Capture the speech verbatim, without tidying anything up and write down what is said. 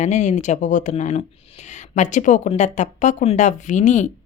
నేను చెప్పబోతున్నాను. మర్చిపోకుండా తప్పకుండా విని.